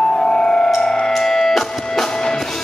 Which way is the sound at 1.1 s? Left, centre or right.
Centre.